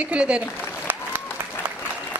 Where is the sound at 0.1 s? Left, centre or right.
Centre.